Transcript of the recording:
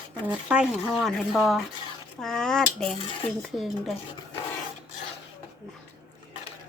เปิดไฟให้ฮ้อน เห็นบ่ ป๊าด แดงจึ่งขึ่งเลย